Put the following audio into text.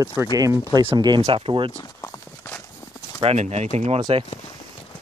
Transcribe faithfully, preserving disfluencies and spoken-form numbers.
Pittsburgh game, play some games afterwards. Brandon, anything you want to say?